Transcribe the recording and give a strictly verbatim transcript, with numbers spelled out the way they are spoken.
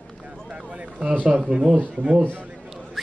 Așa, frumos, frumos.